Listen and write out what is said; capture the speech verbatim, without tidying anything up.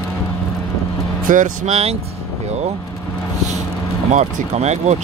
First Mind, jó. A Marcika meg volt.